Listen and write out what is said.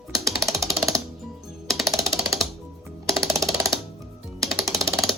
(no speech)